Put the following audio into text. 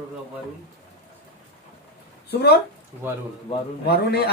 Sukro? Varun. Varun. Varun.